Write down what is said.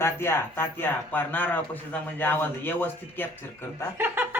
तात्या तात्या पार नारळ पैशाचा म्हणजे आवाज व्यवस्थित कॅप्चर करता.